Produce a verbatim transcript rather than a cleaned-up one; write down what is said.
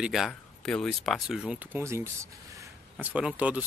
Brigar pelo espaço junto com os índios. Mas foram todos.